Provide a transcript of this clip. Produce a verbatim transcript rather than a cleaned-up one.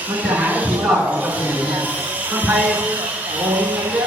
มันจะหาวิธีรอดของประเทศเนี่ยคนไทยโอ้มีเงินเยอะ